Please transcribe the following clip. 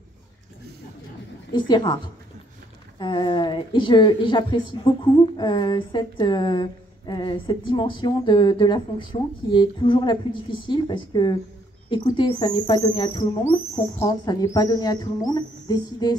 Et c'est rare. Et j'apprécie beaucoup cette dimension de la fonction qui est toujours la plus difficile parce que écouter, ça n'est pas donné à tout le monde, comprendre, ça n'est pas donné à tout le monde, décider,